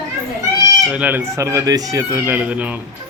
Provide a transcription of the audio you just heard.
തൊഴിലാളി സർവ്വദേശീയ തൊഴിലാളി ദിനമാണ്.